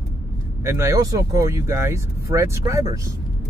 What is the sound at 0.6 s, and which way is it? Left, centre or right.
Speech, centre.